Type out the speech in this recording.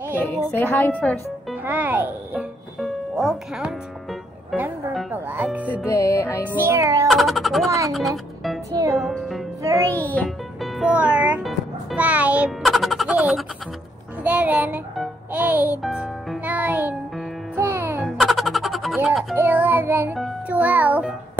Okay, say hi first. Hi. We'll count number blocks. Today I will 0, 1, 2, 3, 4, 5, 6, 7, 8, 9, 10, 11, 12.